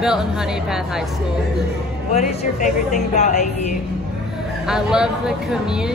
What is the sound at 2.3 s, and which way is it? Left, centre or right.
Speech, left.